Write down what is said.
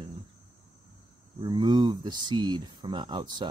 Remove the seed from outside.